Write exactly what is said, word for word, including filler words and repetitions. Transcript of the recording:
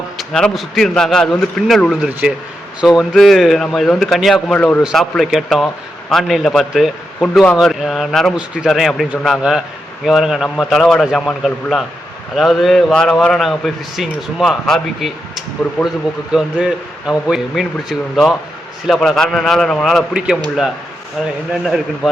நரம்பு சுற்றி இருந்தாங்க, அது வந்து பின்னல் விழுந்துருச்சு. ஸோ வந்து நம்ம இதை வந்து கன்னியாகுமரியில் ஒரு ஷாப்பில் கேட்டோம், ஆன்லைனில் பார்த்து கொண்டு வாங்க, நரம்பு சுற்றி தரேன் அப்படின்னு சொன்னாங்க. இங்கே பாருங்க நம்ம தளவாட ஜாமான்கள் ஃபுல்லாக. அதாவது வாரம் வாரம் நாங்கள் போய் ஃபிஷ்ஷிங் சும்மா ஹாபிக்கு ஒரு பொழுதுபோக்குக்கு வந்து நம்ம போய் மீன் பிடிச்சிக்கிட்டு இருந்தோம். சில பல காரணங்களால் நம்மளால் பிடிக்க முடியல. அதில் என்னென்ன இருக்குன்னு பாருங்க.